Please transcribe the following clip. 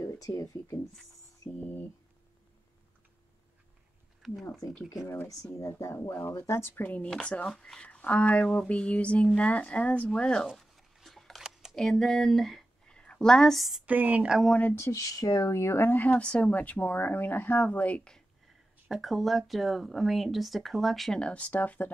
It too, if you can see. I don't think you can really see that that well, but that's pretty neat. So I will be using that as well. And then last thing I wanted to show you, and I have so much more. I mean, I have like a collective, I mean, just a collection of stuff that